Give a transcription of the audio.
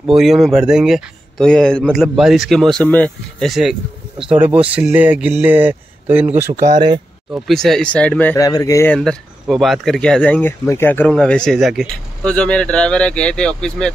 बोरियों में भर देंगे। तो ये मतलब बारिश के मौसम में ऐसे थोड़े बहुत सिल्ले है, गिल्ले है, तो इनको सुखा रहे हैं। तो ऑफिस है इस साइड में, ड्राइवर गए हैं अंदर, वो बात करके आ जाएंगे। मैं क्या करूँगा वैसे जाके। तो जो मेरे ड्राइवर है गए थे ऑफिस में।